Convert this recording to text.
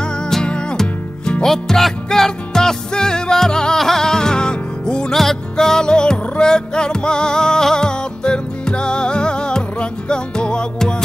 Otras cartas se barajan, una calor recarma termina arrancando agua.